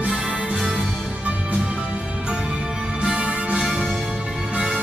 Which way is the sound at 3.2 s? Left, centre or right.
Right.